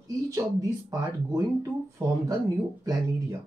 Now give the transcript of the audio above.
Each of these part going to form the new planaria.